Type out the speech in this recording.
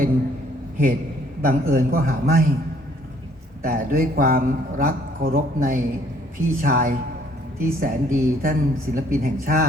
เป็นเหตุบังเอิญก็หาไม่ แต่ด้วยความรักเคารพในพี่ชาย ที่แสนดีท่านศิลปินแห่งชาติ